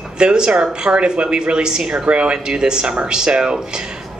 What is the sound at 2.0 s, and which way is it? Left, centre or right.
Speech, right.